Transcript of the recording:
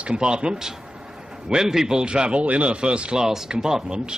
Compartment. When people travel in a first-class compartment,